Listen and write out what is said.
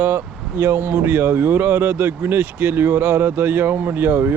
Yağmur yağıyor, arada güneş geliyor, arada yağmur yağıyor.